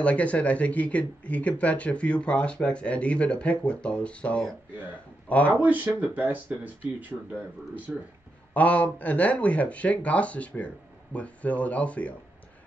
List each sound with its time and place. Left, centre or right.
0.0 s speech: centre
5.5 s speech: right
7.1 s speech: centre
8.5 s speech: centre